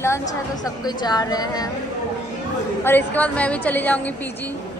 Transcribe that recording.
Lunch है तो सब कोई जा रहे हैं और इसके बाद मैं भी चली जाऊंगी पीजी।